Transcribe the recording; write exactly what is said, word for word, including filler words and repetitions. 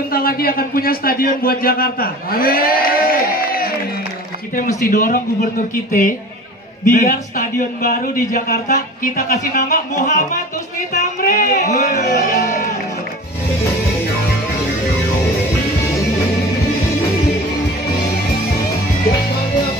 Bentar lagi akan punya stadion buat Jakarta. Amin. Kita mesti dorong gubernur kita biar stadion baru di Jakarta kita kasih nama Muhammad Husni Thamrin. Biasanya.